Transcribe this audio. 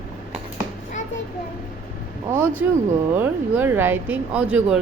Ajagar. You are writing Ajagar.